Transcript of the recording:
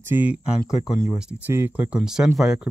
And click on USDT, click on send via